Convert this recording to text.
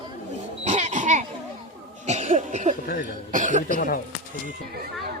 কোথায় গেল? ছবিটা পাঠাও।